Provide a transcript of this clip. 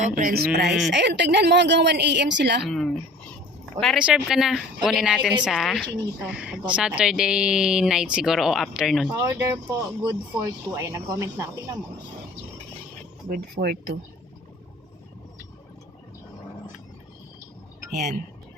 French fries. Ayun, tignan mo hanggang 1 a.m. sila. Pa-reserve ka na. Kunin natin sa Chinito. Saturday night siguro o afternoon. Pa-order po, good for 2. Ayan, nag-comment na ako. Tingnan mo. Good for 2. Ayan.